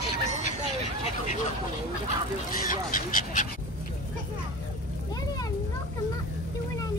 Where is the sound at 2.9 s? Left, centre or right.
Left.